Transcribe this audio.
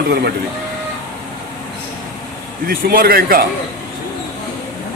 ఉంటుంది అనమాట. ఇది సుమారుగా ఇంకా.